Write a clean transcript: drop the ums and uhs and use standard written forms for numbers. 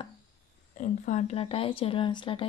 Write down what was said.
ඉන්ෆන්ට්ලටයි චිල්ඩ්‍රන්ස්ලටයි.